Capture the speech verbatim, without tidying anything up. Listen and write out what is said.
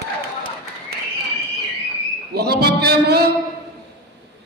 ఒక పక్కేమో.